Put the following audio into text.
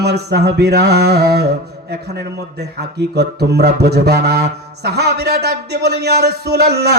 আমার সাহাবীরা, এখানের মধ্যে হাকিকত তোমরা বুঝবা না। সাহাবীরা ডাক দিয়ে বলেন, ইয়া রাসূলুল্লাহ,